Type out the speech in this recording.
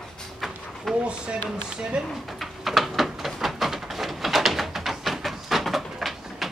477.